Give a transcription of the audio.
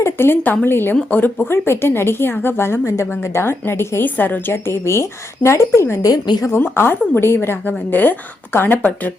கன்னடத்திலும் தமிழிலும் ஒரு புகழ்பெற்ற நடிகையாக வலம் வந்தவங்க தான் நடிகை சரோஜா தேவி. நடிப்பில் வந்து மிகவும் ஆர்வமுடையவராக வந்து காணப்பட்டிருக்காங்க.